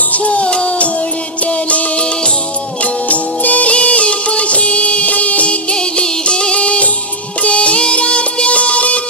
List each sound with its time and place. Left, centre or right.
0.1 s music: left
0.5 s music: centre
1.4 s music: left
2.0 s music: left
2.8 s music: left
3.7 s music of bollywood: left
5.8 s music: left